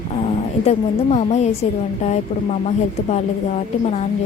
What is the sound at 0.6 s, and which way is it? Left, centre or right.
A woman's voice, left.